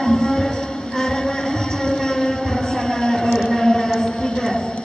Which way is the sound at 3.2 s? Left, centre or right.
Centre.